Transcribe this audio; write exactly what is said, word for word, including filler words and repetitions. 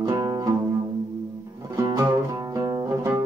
(no speech)